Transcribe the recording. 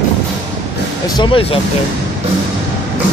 Hey, somebody's up there.